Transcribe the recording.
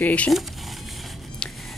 Creation.